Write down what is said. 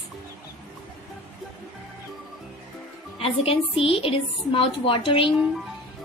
As you can see, it is mouth-watering.